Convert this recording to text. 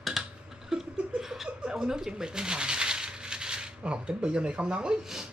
Phải uống nước chuẩn bị tinh thần. Không chuẩn bị giờ này không nói.